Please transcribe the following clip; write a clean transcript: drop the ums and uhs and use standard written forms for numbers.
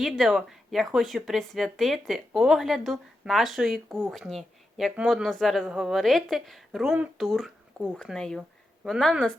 Відео я хочу присвятити огляду нашої кухні. Як модно зараз говорити, рум-тур кухнею. Вона в нас